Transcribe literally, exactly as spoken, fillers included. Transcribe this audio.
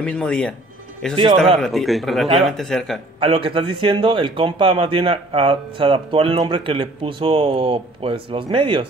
El mismo día. Eso sí, sí estaba o sea, relati- okay. relativamente cerca. A lo que estás diciendo, el compa más bien a, a, se adaptó al nombre que le puso, pues, los medios.